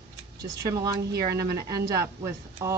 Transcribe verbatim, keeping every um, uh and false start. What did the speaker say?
Just trim along here, and I'm gonna end up with all